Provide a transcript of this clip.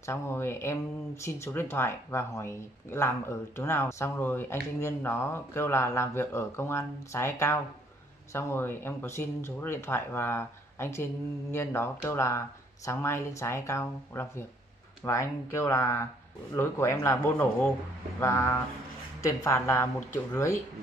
Xong rồi em xin số điện thoại và hỏi làm ở chỗ nào. Xong rồi anh thanh niên đó kêu là làm việc ở công an xã Ea Kao. Xong rồi em có xin số điện thoại và anh thanh niên đó kêu là sáng mai lên xã Ea Kao làm việc. Và anh kêu là lỗi của em là bô nổ và tiền phạt là 1,5 triệu.